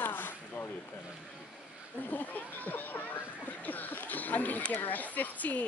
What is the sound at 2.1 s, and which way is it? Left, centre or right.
Speech, left.